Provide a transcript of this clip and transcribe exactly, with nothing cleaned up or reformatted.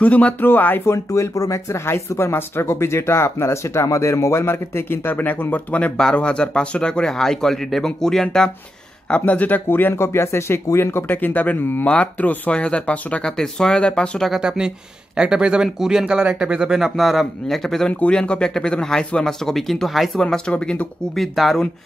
শুধুমাত্র iPhone twelve pro ম্যাক্সের high super master copy যেটা আপনারা সেটা আমাদের মোবাইল মার্কেট থেকে কিনতে পারবেন এখন বর্তমানে বারো হাজার পাঁচশো টাকা করে হাই কোয়ালিটির। এবং কোরিয়ানটা আপনার যেটা কোরিয়ান কপি আছে সেই কোরিয়ান কপিটা কিনতে পারবেন মাত্র ছয় হাজার পাঁচশো টাকাতে। ছয় হাজার পাঁচশো টাকাতে আপনি একটা পেয়ে যাবেন কোরিয়ান কালার, একটা পেয়ে যাবেন আপনার একটা পেয়ে যাবেন কোরিয়ান কপি, একটা পেয়ে যাবেন high super master copy. কিন্তু high super master copy কিন্তু খুবই দারুণ।